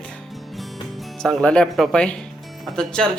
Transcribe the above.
चांगला लॅपटॉप आहे. आता चार्ज.